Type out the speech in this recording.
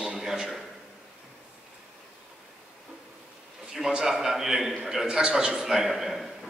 New Hampshire. A few months after that meeting, I got a text message from that young man.